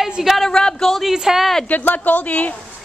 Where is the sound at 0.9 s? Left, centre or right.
Centre.